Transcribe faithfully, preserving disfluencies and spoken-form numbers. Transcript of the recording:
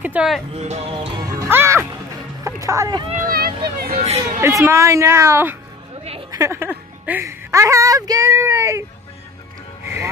Can throw it. Ah! I got it. It's mine now. Okay. I have Gatorade.